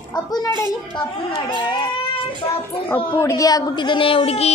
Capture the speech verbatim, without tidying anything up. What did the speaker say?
ಅಪ್ಪು ನೋಡಲಿ, ಪಾಪು ನೋಡೆ, ಪಾಪು. ಅಪ್ಪು ಹುಡುಗಿ ಆಗ್ಬಿಟ್ಟಿದ್ದಾನೆ, ಹುಡುಗಿ.